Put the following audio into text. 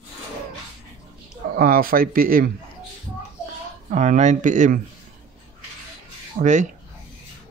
5 PM, 9 PM. Okay?